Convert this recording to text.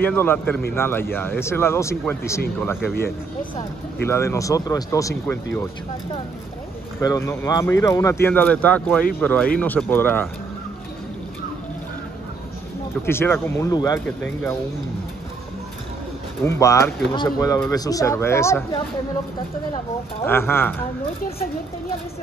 Viendo la terminal allá, esa es la 255 la que viene. Exacto. Y la de nosotros es 258. Pero no, ah, mira, una tienda de taco ahí, pero ahí no se podrá. Yo quisiera como un lugar que tenga un bar, que uno se pueda beber su cerveza. Ya, me lo quitaste de la boca. Ajá. Anoche el señor tenía ese.